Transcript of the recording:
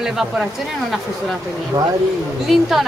L'evaporazione non ha fessurato niente. L'intonaco.